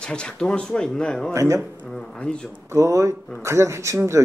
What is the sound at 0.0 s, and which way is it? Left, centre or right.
Speech, centre.